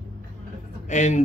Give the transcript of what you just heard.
And